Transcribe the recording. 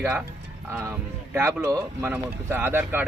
ట్యాబ్లో మనము ఆధార్ కార్డ్.